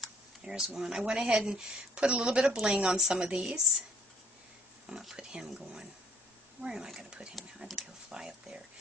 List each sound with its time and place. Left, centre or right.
0.4 s a sound: centre
0.7 s a woman's voice: centre
4.8 s a woman's voice: centre
7.3 s speech: centre
8.1 s a woman's voice: centre